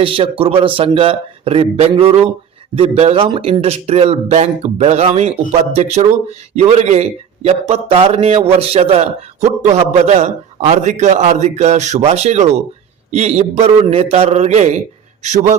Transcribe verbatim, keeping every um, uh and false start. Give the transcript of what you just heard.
ಕುರುಬರ ಸಂಘ ರಿ Bengaluru, the Belgaum industrial bank Belagavi ಉಪಾಧ್ಯಕ್ಷರು ಇವರಿಗೆ ಎಪ್ಪತ್ತಾರನೆಯ ವರ್ಷದ ಹುಟ್ಟುಹಬ್ಬದ ಹಾರ್ದಿಕ ಹಾರ್ದಿಕ ಶುಭಾಶಯಗಳು. ಈ ಇಬ್ಬರು ನೇತಾರರಿಗೆ ಶುಭ.